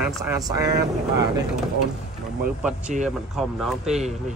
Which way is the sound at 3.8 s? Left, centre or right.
Centre.